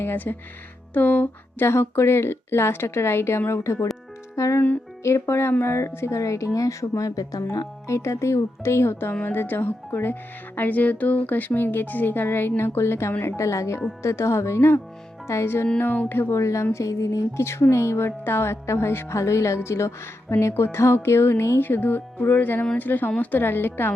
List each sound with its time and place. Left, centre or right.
0.0 s speech: left
1.6 s a woman's voice: left
4.4 s speech: left
9.2 s speech: left
13.2 s speech: left
14.0 s a woman's voice: left
16.0 s speech: left
16.3 s speech: left
16.7 s speech: left
18.6 s speech: left
20.5 s a woman's voice: left
21.6 s speech: left
23.4 s speech: left